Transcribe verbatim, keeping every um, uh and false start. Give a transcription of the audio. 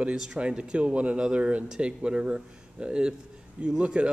Everybody's trying to kill one another and take whatever. Uh, if you look at